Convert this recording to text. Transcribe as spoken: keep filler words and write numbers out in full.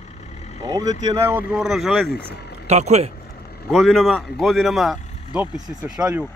Pa ovde ti je najodgovorna železnica. Tako je. Godinama, godinama dopisi se šalju.